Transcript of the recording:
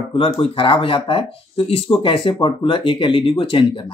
Cooler कोई खराब हो जाता है तो इसको कैसे पॉट कूलर एक एलईडी को चेंज करना।